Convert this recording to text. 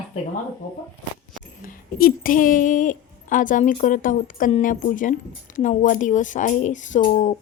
इथे आज आम्ही करत आहोत कन्यापूजन. नववा दिवस आहे, सो.